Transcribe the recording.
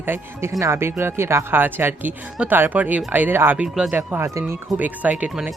যেখানে আবিরগুলোকে রাখা আছে আর কি। তো তারপর এদের আবিরগুলো দেখো হাতে নিয়ে খুব এক্সাইটেড, মানে।